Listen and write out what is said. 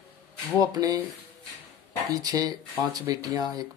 वो अपने पीछे 5 बेटियां, एक।